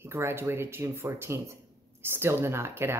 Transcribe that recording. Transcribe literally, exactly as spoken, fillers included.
He graduated June fourteenth. Still did not get out.